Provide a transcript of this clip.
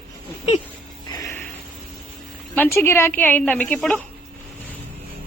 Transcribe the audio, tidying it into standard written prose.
మంచి గిరాకీ అయిందా మీకు ఇప్పుడు?